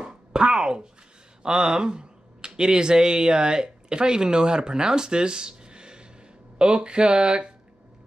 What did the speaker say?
Pow! It is a, if I even know how to pronounce this, Oka.